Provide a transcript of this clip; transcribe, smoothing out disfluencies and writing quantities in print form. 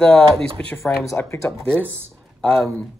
These picture frames, I picked up this.